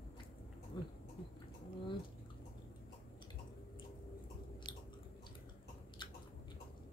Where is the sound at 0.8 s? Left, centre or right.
Centre.